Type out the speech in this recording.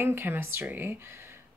Chemistry.